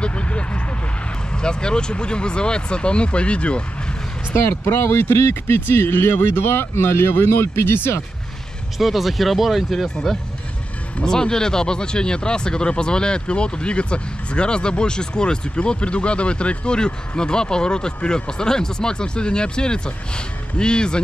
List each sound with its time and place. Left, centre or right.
0.0 s vehicle: left
1.3 s speech: centre
4.3 s speech: left
8.7 s speech: centre